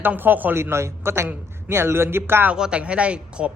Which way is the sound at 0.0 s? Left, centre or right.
Right.